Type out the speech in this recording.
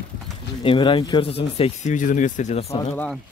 Emirhan Körtos'un seksi vücudunu göstereceğiz az sonra. Lan.